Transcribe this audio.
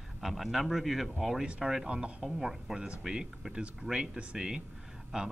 A number of you have already started on the homework for this week, which is great to see.